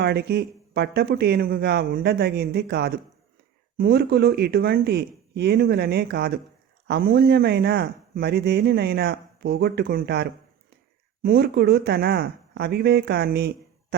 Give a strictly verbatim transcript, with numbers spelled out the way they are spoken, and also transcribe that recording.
వాడికి పట్టపుటేనుగుగా ఉండదగింది కాదు. మూర్ఖులు ఇటువంటి ఏనుగులనే కాదు, అమూల్యమైన మరిదేనినైనా పోగొట్టుకుంటారు. మూర్ఖుడు తన అవివేకాన్ని.